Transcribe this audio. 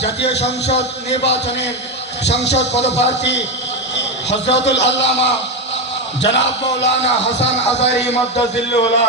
জাতীয় সংসদ নির্বাচনের সংসদ পদপ্রার্থী হযরতুল আল্লামা জনাব মৌলানা হাসান আজহারী মাদ্দাজিল্লুহুল।